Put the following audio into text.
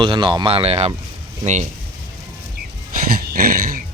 ถนอมมากเลยครับ นี่